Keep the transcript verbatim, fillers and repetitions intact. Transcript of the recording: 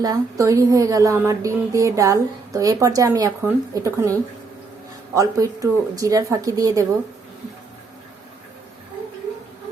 তৈরি হয়ে গেল আমার ডিম দিয়ে ডাল। তো এই পর্যায়ে আমি এখন একটুখানি অল্প একটু জিরার ফাঁকি দিয়ে দেব।